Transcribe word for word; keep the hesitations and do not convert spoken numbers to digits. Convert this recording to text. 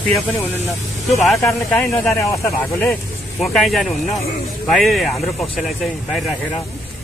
PM पनि हुनुहुन्न। त्यो भएको कारणले कहीँ नजाने अवस्था भएकोले उहाँ कहीँ जानुहुन्न। बाहिर हाम्रो पक्षलाई चाहिँ बाहिर राखेर।